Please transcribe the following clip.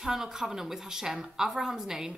Eternal covenant with Hashem, Avraham's name